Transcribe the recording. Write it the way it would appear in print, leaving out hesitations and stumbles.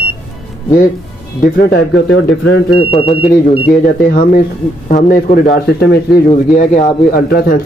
ये different type के होते हैं और डिफरेंट पर्पज़ के लिए यूज़ किए जाते हैं। हमने इसको रडार सिस्टम में इसलिए यूज़ किया है कि आप अल्ट्रा।